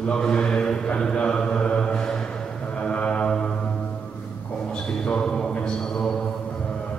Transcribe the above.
Indudable calidad como escritor, como pensador.